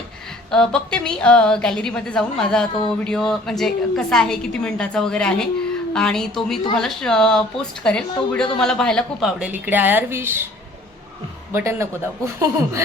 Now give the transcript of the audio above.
बघते मी गॅलरीमध्ये जाऊन माझा तो व्हिडिओ म्हणजे कसा आहे, किती मिनिटाचा वगैरे आहे आणि तो मी तुम्हाला पोस्ट करेल. तो व्हिडिओ तुम्हाला पाहायला खूप आवडेल. इकडे IR wish button नको दाबू.